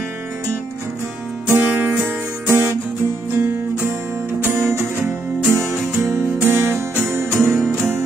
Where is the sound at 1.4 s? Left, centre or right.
Right.